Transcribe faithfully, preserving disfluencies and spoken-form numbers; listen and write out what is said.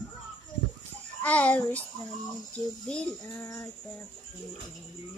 I wish that to be like that.